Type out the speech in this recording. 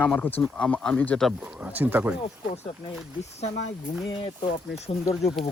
আমার কাছে আমি যেটা চিন্তা করি। অফকোর্স আপনি বিছানায় ঘুমিয়ে তো আপনি সৌন্দর্য উপভোগ।